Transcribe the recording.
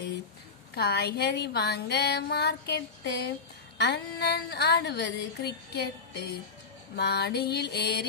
காய்கறி வாங்க மார்க்கெட்டு, அண்ணன் ஆடுவது கிரிக்கெட்டு, மாடியில் ஏறி.